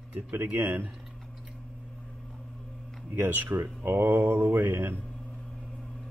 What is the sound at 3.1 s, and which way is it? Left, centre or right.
Speech, right.